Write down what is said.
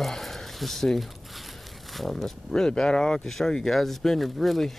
Let's see. That's really about all I can show you guys. It's been really